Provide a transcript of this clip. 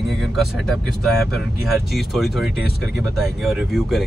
कि उनका सेटअप किस तरह है, फिर उनकी हर चीज़ थोड़ी थोड़ी टेस्ट करके बताएंगे और रिव्यू करेंगे।